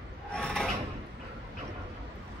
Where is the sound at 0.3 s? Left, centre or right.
Centre.